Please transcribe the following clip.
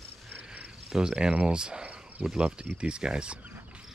Those animals would love to eat these guys.